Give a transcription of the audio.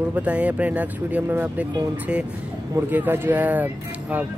बताएं। अपने next video में मैं अपने कौन से मुर्गे का जो है आपको।